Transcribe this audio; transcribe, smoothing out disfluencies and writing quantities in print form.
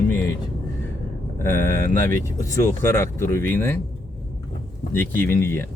Розуміють навіть цього характеру війни, який він є.